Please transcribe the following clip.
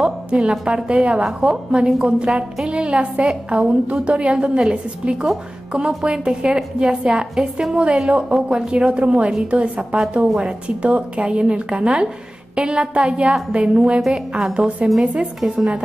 En la parte de abajo van a encontrar el enlace a un tutorial donde les explico cómo pueden tejer ya sea este modelo o cualquier otro modelito de zapato o guarachito que hay en el canal en la talla de 9 a 12 meses, que es una